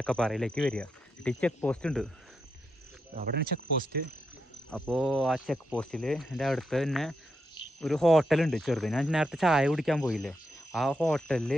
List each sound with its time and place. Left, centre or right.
0.0 s speech: centre
3.2 s speech: right
4.6 s speech: centre